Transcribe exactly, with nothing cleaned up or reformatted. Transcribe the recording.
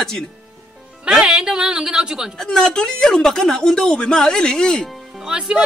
Chini. Ba endo mwana nongena uchikonjo. Na tuliye lumbakana unda obe ma ele e. Osi.